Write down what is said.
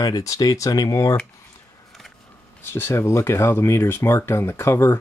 United States anymore. Let's just have a look at how the meter's marked on the cover.